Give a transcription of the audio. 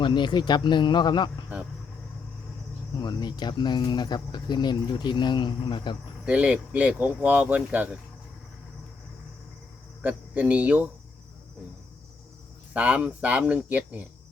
งวดนี้คือจับหนึ่งเนาะครับเนาะ ครับ งวดนี้จับหนึ่งนะครับ ก็คือเน้นอยู่ที่หนึ่งนะครับ แต่เลขของพ่อเพิ่นก็หนีอยู่3317เนี่ย